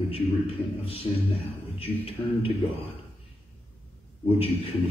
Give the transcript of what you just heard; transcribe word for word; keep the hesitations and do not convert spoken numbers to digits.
Would you repent of sin now? Would you turn to God? Would you